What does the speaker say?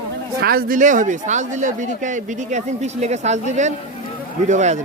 Search দিলে হবে, search দিলে BD catching fish লেগে সার্চ দিবেন, ভিডিও পাওয়া যাবে।